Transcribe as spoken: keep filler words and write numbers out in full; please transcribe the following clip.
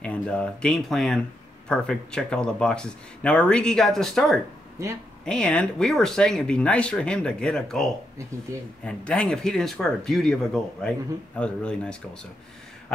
And uh, game plan, perfect. Checked all the boxes. Now, Origi got to start. Yeah. And we were saying it'd be nice for him to get a goal. And he did. And dang, if he didn't score a beauty of a goal, right? Mm-hmm. That was a really nice goal. So.